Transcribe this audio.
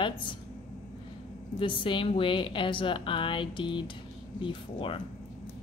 The same way as I did before.